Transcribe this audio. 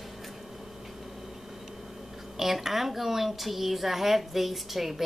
And I'm going to use, I have these two.